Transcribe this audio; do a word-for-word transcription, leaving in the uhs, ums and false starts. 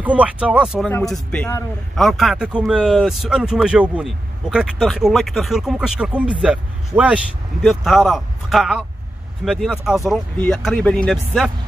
لكم واحد التواصل المتتبعين، غنبقى نعطيكم السؤال وأنتم جاوبوني، وكنكثر والله يكثر خيركم وكنشكركم بزاف. واش ندير الطهارة في قاعة في مدينة ازرو اللي هي قريبه لينا بزاف؟